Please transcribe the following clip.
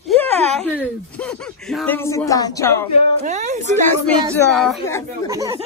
Yeah. Let me sit down, Joe. Excuse me, Joe.